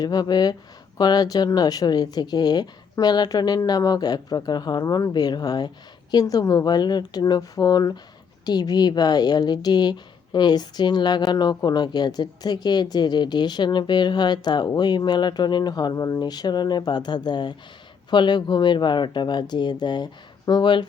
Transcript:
গভীরভাবে করার জন্য শরীর থেকে মেলাটোনিন নামক এক প্রকার হরমোন বের হয়। কিন্তু mobile phone, TV বা এলইডি স্ক্রিন লাগানো কোনো গ্যাজেট থেকে যে রেডিয়েশন বের হয় তা ওই মেলাটোনিন হরমোন নিঃসরণে বাধা দেয়, ফলে ঘুমের বারোটা বাজিয়ে দেয়। মোবাইল।